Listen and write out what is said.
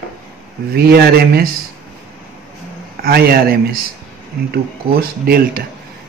VRMS IRMS into cos delta.